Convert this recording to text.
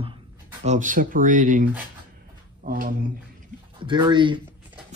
Of separating very